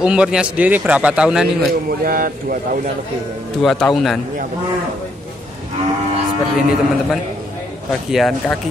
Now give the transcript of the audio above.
Umurnya sendiri berapa tahunan ini, Mas? Umurnya 2 tahunan lebih. 2 tahunan. Seperti ini teman-teman. Bagian kaki.